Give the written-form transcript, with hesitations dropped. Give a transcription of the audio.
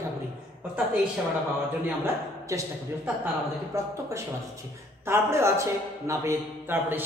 করি, অর্থাৎ এই সেবাটা পাওয়ার জন্য আমরা চেষ্টা করি, অর্থাৎ তারা আমাদেরকে প্রত্যক্ষ সেবা দিচ্ছে। তারপরে আছে নাপিত, তারপরে।